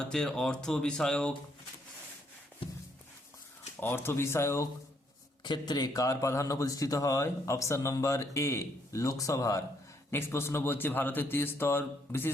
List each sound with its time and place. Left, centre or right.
0.0 s speech: centre
3.8 s speech: left
5.4 s a man's voice: left
5.9 s speech: left
10.1 s speech: left